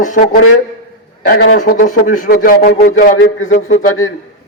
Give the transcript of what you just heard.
করে 11 সদস্য বিশিষ্ট জামালপুর জেলা রেড ক্রিসেন্ট সোসাইটির।